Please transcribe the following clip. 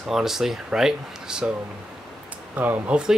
Honestly, right? So hopefully.